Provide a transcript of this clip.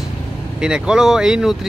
Ginecólogo y nutricionista.